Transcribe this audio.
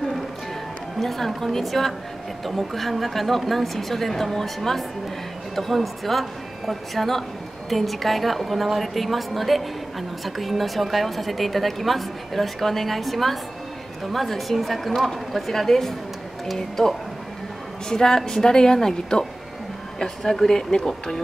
皆さんこんにちは。木版画家の南信書善と申します。本日はこちらの展示会が行われていますので、作品の紹介をさせていただきます。よろしくお願いします。まず新作のこちらです。しだれ柳とやさぐれ猫という。